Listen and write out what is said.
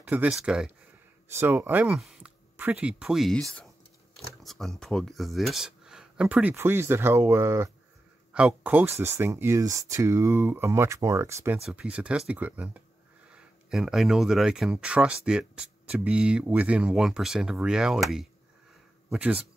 To this guy. So I'm pretty pleased. Let's unplug this. I'm pretty pleased at how close this thing is to a much more expensive piece of test equipment. And I know that I can trust it to be within 1% of reality, which is